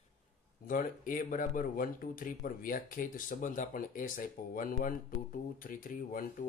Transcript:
ગણ એ બરાબર 1 2 3 પર વ્યાખ્યાયિત સંબંધ આપણને એસ આપ્યો 1 1 2 2 3 3 1 2.